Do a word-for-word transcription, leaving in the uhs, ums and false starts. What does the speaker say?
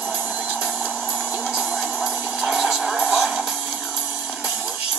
Magnetic spectrum. Humans have learned what they can.